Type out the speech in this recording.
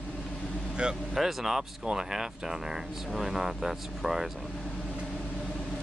Yep. That is an obstacle and a half down there. It's really not that surprising.